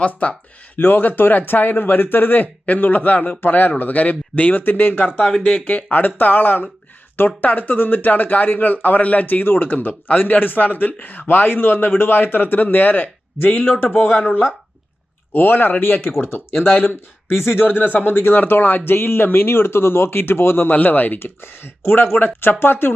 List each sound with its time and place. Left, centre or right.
0.0 s speech: left
0.8 s speech: left
20.7 s speech: left